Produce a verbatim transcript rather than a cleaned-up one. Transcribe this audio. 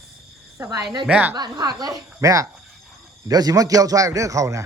สบายเนอะ แม่ กินบ้านพักเลย แม่ เดี๋ยวสิมาเกี่ยวซอยเด้อเขานะ